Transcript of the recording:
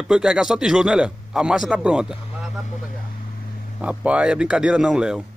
Depois carregar só tijolo, né, Léo? A massa tá pronta. A massa tá pronta já. Rapaz, é brincadeira não, Léo.